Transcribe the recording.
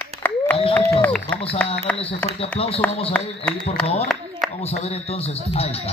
Ahí está entonces. Vamos a darle ese fuerte aplauso. Vamos a ir ahí, por favor. Vamos a ver entonces. Ahí está.